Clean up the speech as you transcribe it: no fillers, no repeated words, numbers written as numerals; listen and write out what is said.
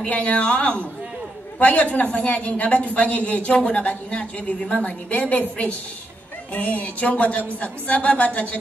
Naam. Kwa hiyo tunafanyaje? Nikamwambia tufanyeje? Chombo nabaki nacho hivi hivi, mama nibebe fresh. Chombo atagusa gusa baba.